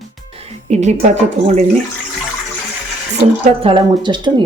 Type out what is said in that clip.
ಇಡ್ಲಿ ಪಾತ್ರೆ ತೊಗೊಂಡಿದ್ದೀನಿ. ಸ್ವಲ್ಪ ತಳ ಮುಚ್ಚಷ್ಟು ನೀರು.